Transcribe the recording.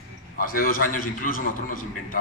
Hace 2 años incluso nosotros nos inventamos.